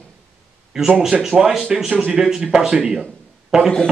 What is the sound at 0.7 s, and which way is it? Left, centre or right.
Speech, centre.